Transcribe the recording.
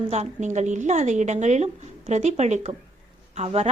தான் நீங்கள் இல்லாத இடங்களிலும் பிரதிபலிக்கும். அவரால்.